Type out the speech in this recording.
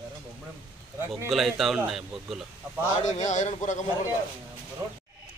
బొగ్గులు అవుతా ఉన్నాయి, బొగ్గులు. बाड़ी में आयरन पूरा कम।